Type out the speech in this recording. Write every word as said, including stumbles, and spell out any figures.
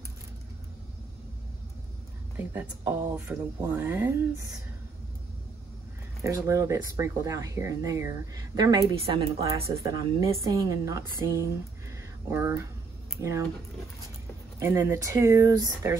I think that's all for the ones. There's a little bit sprinkled out here and there. There may be some in the glasses that I'm missing and not seeing, or, you know. And then the twos, there's